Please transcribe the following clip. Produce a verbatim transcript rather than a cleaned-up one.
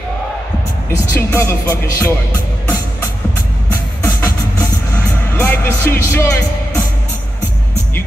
It's too motherfucking short. Life is too short. You